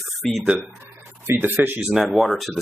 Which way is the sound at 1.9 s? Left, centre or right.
Centre.